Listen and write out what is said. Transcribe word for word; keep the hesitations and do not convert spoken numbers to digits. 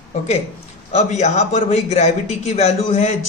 Okay, अब यहाँ पर भाई ग्रेविटी की वैल्यू है।